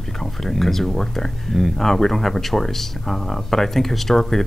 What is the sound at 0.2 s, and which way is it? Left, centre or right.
Speech, centre.